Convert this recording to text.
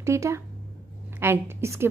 theta. And इसके।